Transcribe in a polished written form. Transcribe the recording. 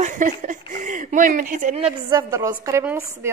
المهم من حيت عندنا بزاف د الروز، قريب النص ديال.